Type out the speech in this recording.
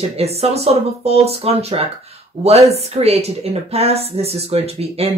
Is some sort of a false contract was created in the past. This is going to be ended.